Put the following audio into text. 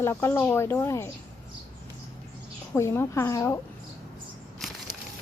เราก็โรยด้วย ขุยมะพร้าว